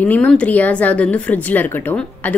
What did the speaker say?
Minimum 3 hours ஆகுது வந்து ஃப்ரிட்ஜில் இருக்கட்டும். அது.